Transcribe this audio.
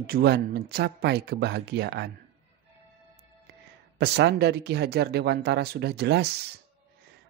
Tujuan mencapai kebahagiaan. Pesan dari Ki Hajar Dewantara sudah jelas.